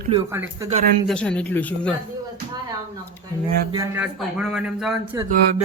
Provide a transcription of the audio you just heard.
એટલું ખાલી તગારાની જશે ને એટલું શું જો. અને બેનને આજ ભણવાને એમ જવાનું છે તો.